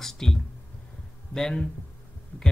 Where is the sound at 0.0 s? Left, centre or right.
Centre.